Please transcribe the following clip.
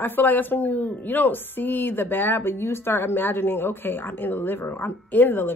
I feel like that's when you don't see the bad, but you start imagining, okay, I'm in the living room. I'm in the living